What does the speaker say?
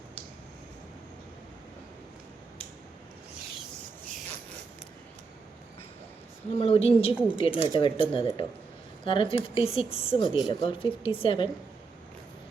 നമ്മൾ ഒരു ഇഞ്ച് കൂട്ടിയിട്ടാണ് കേട്ടോ വെട്ടുന്നത് കേട്ടോ. കാരണം 56 മതിയല്ലോ. അപ്പോൾ 57.